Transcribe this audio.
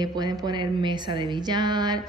Pueden poner mesa de billar.